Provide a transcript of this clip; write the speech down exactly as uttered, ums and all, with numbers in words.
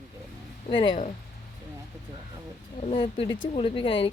ഇവനെയോ? ഒന്ന് പിടിച്ച് കുളിപ്പിക്കണം എനിക്ക്.